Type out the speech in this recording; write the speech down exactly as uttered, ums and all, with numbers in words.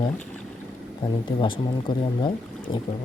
পানিতে ভাসমান করে আমরা ই করব।